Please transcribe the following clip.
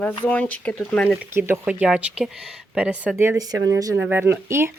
Вазончики, тут в мене такі доходячки, пересадилися вони вже, напевно, і.